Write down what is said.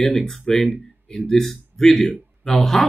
Explained in this video. Now, how